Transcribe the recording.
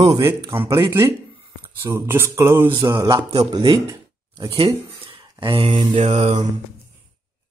Remove it completely. So just close the laptop lid, okay, and